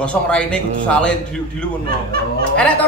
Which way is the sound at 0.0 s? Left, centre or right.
Centre.